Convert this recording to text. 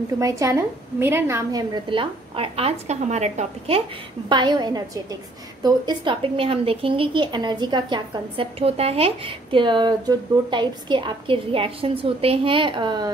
To my channel. मेरा नाम है मृदुला और आज का हमारा टॉपिक है बायो एनर्जेटिक्स। तो इस टॉपिक में हम देखेंगे कि एनर्जी का क्या कंसेप्ट होता है, जो दो टाइप्स के आपके रिएक्शंस होते हैं।